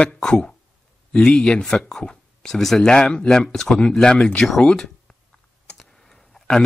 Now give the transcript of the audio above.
Li yanfakku. So there's a lam, it's called lam al-juhud. And